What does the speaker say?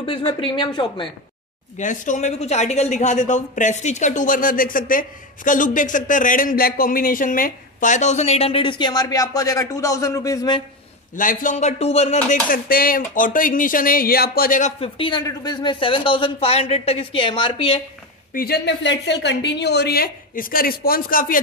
Rupees में premium shop में। Gas stove में भी कुछ आर्टिकल दिखा देता हूँ। प्रेस्टीज का 2 बर्नर देख सकते हैं, इसका लुक देख सकते हैं red and black combination में। 5800 इसकी एमआरपी आपको आ जाएगा 2000 रुपीज में। लाइफ लॉन्ग का 2 बर्नर देख सकते हैं, ऑटो इग्निशन है, ये आपको आ जाएगा 1500 रुपीज में। 7500 तक इसकी एमआरपी है। पिजन में flat cell continue हो रही है, इसका रिस्पॉन्स काफी।